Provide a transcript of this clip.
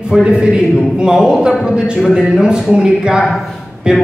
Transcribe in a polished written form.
Foi deferido. Uma outra protetiva dele não se comunicar pelo